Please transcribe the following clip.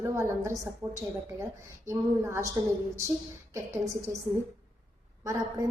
వాళ్ళందరూ సపోర్ట్ చేయబట్టే కదా ఇమ్ము లాస్ట్ మిగిల్చి కెప్టెన్సీ చేసింది. మరి అప్పుడే.